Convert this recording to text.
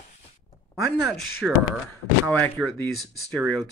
I'm not sure how accurate these stereo